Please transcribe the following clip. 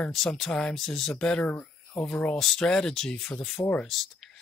Sometimes is a better overall strategy for the forest.